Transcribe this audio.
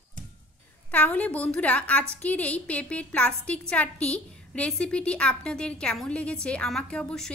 তাহলে বন্ধুরা, আজকের এই পেঁপের প্লাস্টিক চাটনি রেসিপিটি আপনাদের কেমন লেগেছে আমাকে অবশ্যই।